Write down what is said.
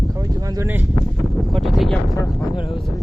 ખવાઈ ગયું, વાંધો નહીં. ખોટી થઈ ગયા થોડા, વાંધો નહીં. હવે.